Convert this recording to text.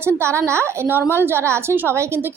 আছেন তারা না, নর্মাল যারা আছেন সবাই কিন্তু।